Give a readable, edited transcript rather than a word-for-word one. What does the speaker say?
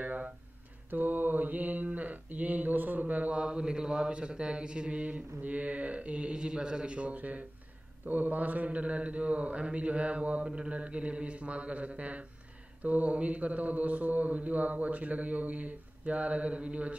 तो ये इन 200 रुपये को आप निकलवा भी सकते हैं किसी भी ये इजी पैसा की शॉप से। तो और 500 इंटरनेट जो MB जो है वो आप इंटरनेट के लिए भी इस्तेमाल कर सकते हैं। तो उम्मीद करता हूँ दोस्तों वीडियो आपको अच्छी लगी होगी। यार अगर वीडियो अच्छी।